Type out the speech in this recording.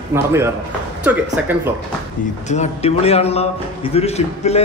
നടന്നു കയറണം. Okay, second floor. ഇത് അടിപൊളിയാണല്ലോ. ഇതൊരു ഷിപ്പിലെ.